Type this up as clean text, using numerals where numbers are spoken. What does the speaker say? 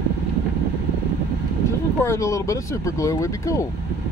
Just required a little bit of super glue, we'd be cool.